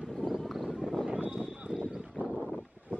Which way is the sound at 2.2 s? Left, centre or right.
Right.